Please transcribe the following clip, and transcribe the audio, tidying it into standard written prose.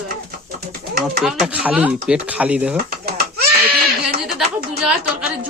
আমার পেটটা খালি, পেট খালি দেখো। গেঞ্জিতে দেখো দু জায়গায় তরকারি।